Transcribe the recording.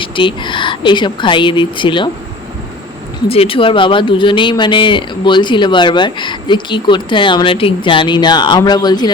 মিষ্টি এইসব খাইয়ে দিচ্ছিল। জেঠু আর বাবা দুজনেই মানে বলছিল বারবার যে কি করতে হয় আমরা ঠিক জানি না। আমরা বলছিলাম।